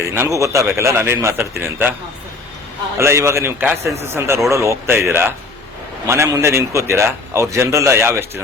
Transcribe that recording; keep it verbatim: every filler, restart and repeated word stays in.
ನನಗೂ ಗೊತ್ತಾಗಬೇಕಲ್ಲ ನಾನೇನು ಮಾತಾಡ್ತೀನಿ ಅಂತ. ಅಲ್ಲ, ಇವಾಗ ನೀವು ಕ್ಯಾಸ್ಟ್ ಸೆನ್ಸಸ್ ಅಂತ ರೋಡಲ್ಲಿ ಹೋಗ್ತಾ ಇದ್ದೀರಾ, ಮನೆ ಮುಂದೆ ನಿಂತ್ಕೋತೀರಾ, ಅವ್ರ ಜನರಲ್ ಯಾವ ಎಷ್ಟು.